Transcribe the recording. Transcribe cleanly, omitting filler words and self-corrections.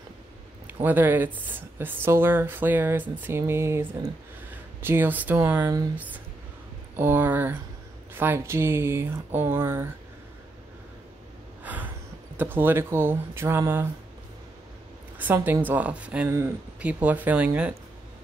Whether it's the solar flares and CMEs and geostorms or 5G or the political drama, something's off and people are feeling it.